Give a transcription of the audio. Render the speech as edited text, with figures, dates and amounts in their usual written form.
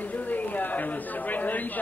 Do the.